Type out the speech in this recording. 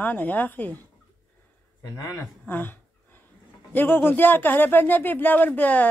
يا أخي. فنانة. Êgo gundiya kehrebe nebê bila werin.